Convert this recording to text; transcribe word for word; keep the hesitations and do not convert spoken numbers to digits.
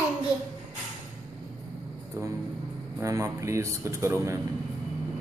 आएंगे। तो मैम आप प्लीज़ कुछ करो मैम।